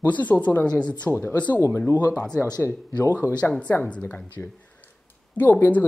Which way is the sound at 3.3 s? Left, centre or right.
Centre.